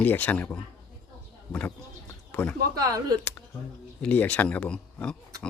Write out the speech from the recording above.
Reaction ครับผม บนครับ พู้นนะ บ่กล้าหลุด Reaction ครับผม เอ้า